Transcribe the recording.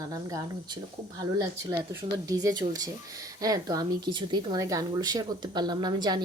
নানান গান হচ্ছিলো, খুব ভালো লাগছিলো, এত সুন্দর ডিজে চলছে। হ্যাঁ, তো আমি কিছুতেই তোমাদের গানগুলো শেয়ার করতে পারলাম না, আমি জানি।